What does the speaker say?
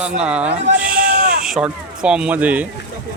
ना शॉर्ट फॉर्ममध्ये.